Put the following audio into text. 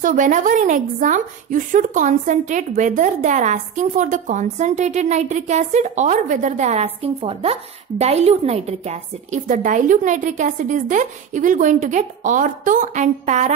So whenever in exam, you should concentrate whether they are asking for the concentrated nitric acid or whether they are asking for the dilute nitric acid. If the dilute nitric acid is there, you will going to get ortho and para.